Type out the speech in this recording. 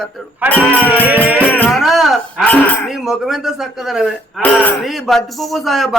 నానా, నీ ముఖమెంత చక్కదనమే, నీ బతి పువ్వు సాయ.